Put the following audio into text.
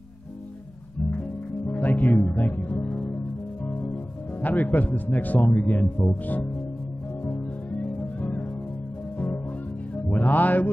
Thank you, thank you. Had to request this next song again, folks. When I was